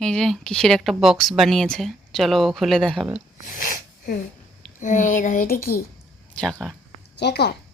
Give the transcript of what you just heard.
এই যে কিসের একটা বক্স বানিয়েছে, চলো ও খুলে দেখাবে। এই দেখো, এটা কি? চাকা। চাকা।